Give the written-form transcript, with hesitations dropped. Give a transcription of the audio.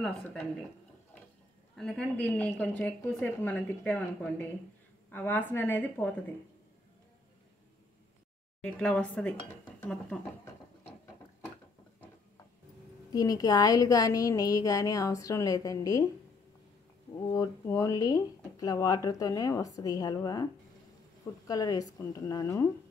వస్తుందండి. అందుకని దీన్ని కొంచెం ఎక్కువసేపు మనం తిప్పామనుకోండి, ఆ వాసన అనేది పోతుంది. ఇట్లా వస్తుంది మొత్తం. దీనికి ఆయిల్ కానీ నెయ్యి కానీ అవసరం లేదండి. ఓన్లీ ఇట్లా వాటర్తోనే వస్తుంది ఈ హల్వా. ఫుడ్ కలర్ వేసుకుంటున్నాను.